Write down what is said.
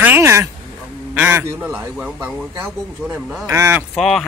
Hắn hả? À. Nó lại bằng quảng cáo 4 số năm đó. À, Ford.